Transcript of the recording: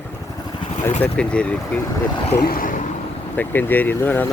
അത് തെക്കഞ്ചേരിക്ക് എത്തും. തെക്കഞ്ചേരി എന്ന് പറഞ്ഞാൽ.